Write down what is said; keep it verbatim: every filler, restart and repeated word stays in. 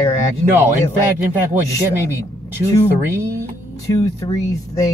Action. No, in fact, like, in fact, what you get maybe two, two, three, two, three things.